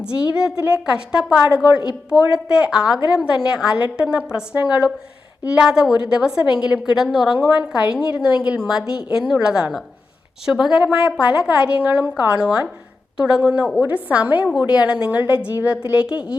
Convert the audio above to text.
ജീവിതത്തിലെ കഷ്ടപ്പാടുകൾ, ഇപ്പോഴത്തെ ആഗ്രഹം തന്നെ അലട്ടുന്ന പ്രശ്നങ്ങളും ഇല്ലാതെ ഒരു ദിവസമെങ്കിലും കിടന്നുറങ്ങുവാൻ കഴിഞ്ഞിരുന്നുവെങ്കിൽ മതി എന്നുള്ളതാണ്. ശുഭകരമായ പല കാര്യങ്ങളും കാണുവാൻ തുടങ്ങുന്ന ഒരു സമയം കൂടിയാണ് നിങ്ങളുടെ ജീവിതത്തിലേക്ക്.